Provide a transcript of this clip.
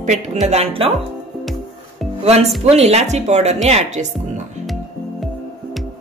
పెట్టుకున్న దాంట్లో 1 స్పూన్ ఇలాచీ పౌడర్ని యాడ్ చేసుకుందాం.